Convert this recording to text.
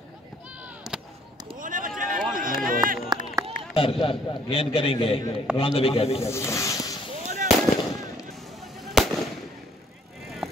गेंद करेंगे round the wicket.